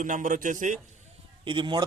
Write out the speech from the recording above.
Number వచ్చేసి ఇది.